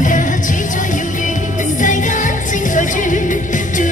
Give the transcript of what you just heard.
處在遙遠，世間正在轉。